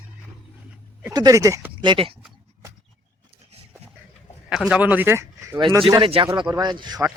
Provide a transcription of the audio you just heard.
একটু দেরিতে, লেটে। এখন যাবো নদীতে। জীবনে যা করবা করবা, শর্ট।